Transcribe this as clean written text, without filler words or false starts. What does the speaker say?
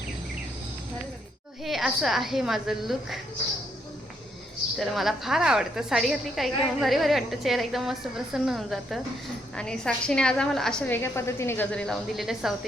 हे असं आहे माझं लुक. तर मला फार आवडतं. साडी घातली का एकदम भारी भारी वाटतं, चेहरा एकदम मस्त प्रसन्न होऊन जातं. आणि साक्षीने आज आम्हाला अशा वेगळ्या पद्धतीने गजरे लावून दिलेले साऊथ.